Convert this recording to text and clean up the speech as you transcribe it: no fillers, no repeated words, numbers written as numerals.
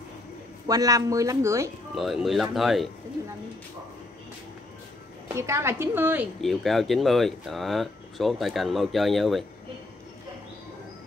Hoành là 15,5. 15 thôi. Chiều cao là 90. Chiều cao 90. Đó, số tay cành mau chơi nha quý vị.